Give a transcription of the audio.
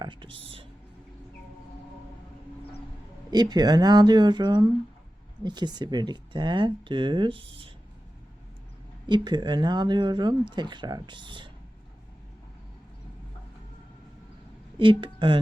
Düz. İpi öne alıyorum. İkisi birlikte düz. İpi öne alıyorum, tekrar düz. İp ön.